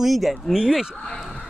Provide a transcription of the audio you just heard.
一点，你越。